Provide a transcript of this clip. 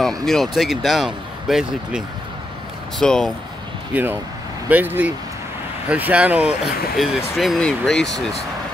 You know, taken down, basically. So, you know, basically, her channel is extremely racist.